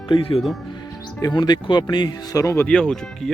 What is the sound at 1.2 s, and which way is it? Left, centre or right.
Speech, left.